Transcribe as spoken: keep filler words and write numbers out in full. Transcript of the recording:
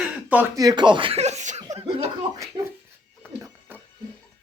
Tak diye kalkıyorsun. Öyle kalkıyor.